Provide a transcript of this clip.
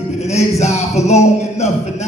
You've been in exile for long enough, and now.